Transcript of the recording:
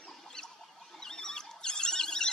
(no speech)